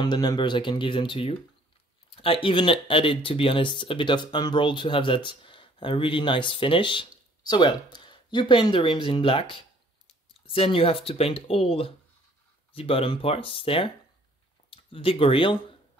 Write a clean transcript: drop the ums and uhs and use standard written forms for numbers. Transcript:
The numbers, I can give them to you. I even added, to be honest, a bit of Humbrol to have that really nice finish. So well, you paint the rims in black, then you have to paint all the bottom parts there, the grill.